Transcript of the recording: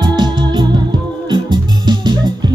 (no speech)